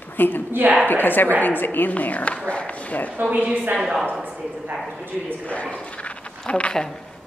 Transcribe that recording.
plan. Yeah. Because everything's in there. Correct. But we do send it all to the state as a package, but Judy is correct. Okay.